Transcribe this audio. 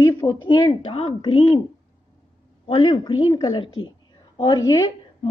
Leaf होती हैं dark green, olive green colour की, और ये।